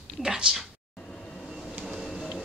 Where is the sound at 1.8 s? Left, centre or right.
Centre.